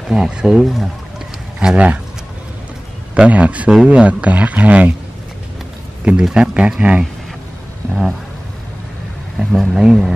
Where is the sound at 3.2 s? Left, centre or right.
Right.